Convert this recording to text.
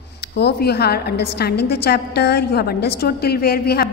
Hope you are understanding the chapter. You have understood till where we have.